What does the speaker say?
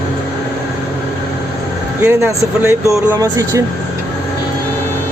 Yeniden sıfırlayıp doğrulaması için.